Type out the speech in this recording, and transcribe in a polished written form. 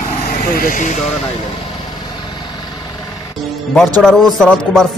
ସବୁ ଦେଖିକି ଡର ନାଗିଲାଣି। ବଡ଼ଚଣାରୁ ଶରତ କୁମାର।